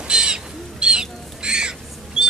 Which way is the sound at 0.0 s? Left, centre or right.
Centre.